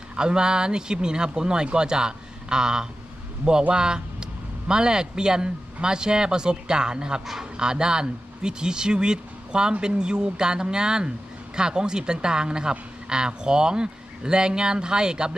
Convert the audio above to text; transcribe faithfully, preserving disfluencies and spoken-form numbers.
เอาเป็นว่าในคลิปนี้นะครับกบน้อยก็จะอ่า บอกว่า มาแลกเปลี่ยนมาแชร์ประสบการณ์นะครับอ่าด้านวิถีชีวิต ความเป็นอยู่การทำงาน ค่าครองชีพต่างๆนะครับอาของแรงงานไทยกับ